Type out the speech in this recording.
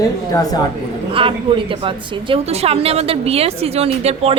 এটা আছে 8 ভরি। 8 ভরিতে পাচ্ছি। যেহেতু সামনে আমাদের বিয়ের সিজন, ঈদের পরে।